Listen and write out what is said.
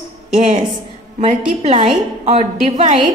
Yes, multiply or divide.